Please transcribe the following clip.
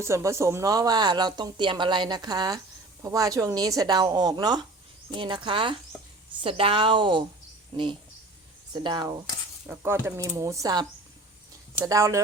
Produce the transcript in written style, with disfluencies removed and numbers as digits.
ส่วนผสมเนาะว่าเราต้องเตรียมอะไรนะคะ เพราะว่าช่วงนี้สะเดาออกเนาะนี่นะคะ สะเดา นี่ สะเดา แล้วก็จะมีหมูสับ สะเดา